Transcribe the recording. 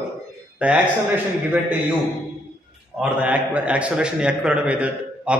The acceleration given to you or the acceleration acquired by that.